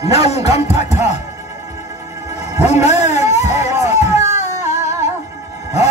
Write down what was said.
Nawe ungamthatha umenze wakhe.